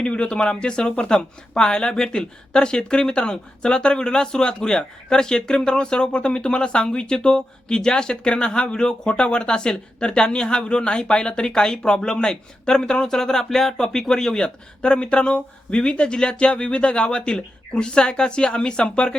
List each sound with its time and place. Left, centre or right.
0.0 s speech: left